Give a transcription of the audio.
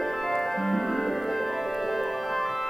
(no speech)